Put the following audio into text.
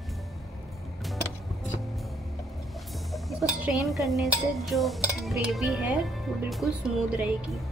इसको स्ट्रेन करने से जो ग्रेवी है वो बिल्कुल स्मूथ रहेगी।